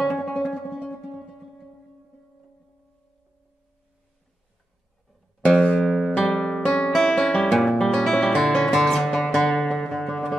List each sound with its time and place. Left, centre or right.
0.0 s music: centre
0.7 s music: centre
5.5 s music: centre
5.8 s music: centre